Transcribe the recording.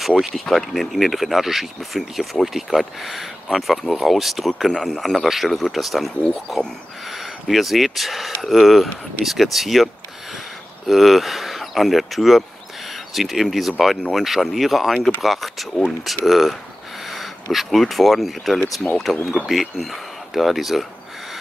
Feuchtigkeit in den Drainageschichten befindliche Feuchtigkeit einfach nur rausdrücken. An anderer Stelle wird das dann hochkommen. Wie ihr seht, ist jetzt hier an der Tür sind eben diese beiden neuen Scharniere eingebracht und besprüht worden. Ich hätte letztes Mal auch darum gebeten, da diese